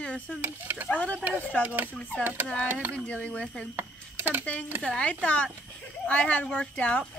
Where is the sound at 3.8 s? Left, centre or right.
Right.